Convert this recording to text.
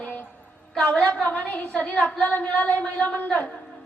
कावळ्याप्रमाणे हे शरीर आपल्याला मिळालंय महिला मंडळ.